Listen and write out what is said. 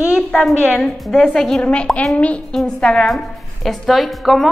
Y también de seguirme en mi Instagram. Estoy como